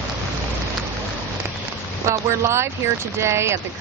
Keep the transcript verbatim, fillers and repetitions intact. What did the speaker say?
Well, we're live here today at the